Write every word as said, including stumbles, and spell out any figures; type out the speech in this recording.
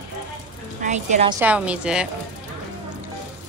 はい、いってらっしゃい、お水。